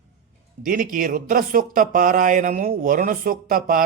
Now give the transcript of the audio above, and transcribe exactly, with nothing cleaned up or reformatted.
దీనికి రుద్ర సూక్త పారాయణము, వరుణ సూక్త.